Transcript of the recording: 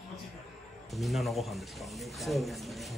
みんなのご飯ですか？そうですね。